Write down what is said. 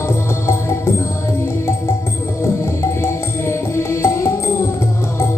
আমার প্রাণে রইলে সেদিন।